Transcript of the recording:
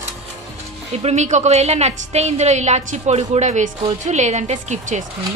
ఇప్పుడు మీకు ఒకవేళ నచ్చితే ఇందులో ఇలాచీ పొడి కూడా వేసుకోవచ్చు, లేదంటే స్కిప్ చేసుకోండి.